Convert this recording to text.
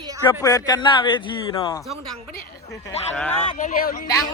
เกือบเปิดกันหน้าเวทีเนาะ ช่องดังปะเนี่ย ดังมากเร็วๆ ดัง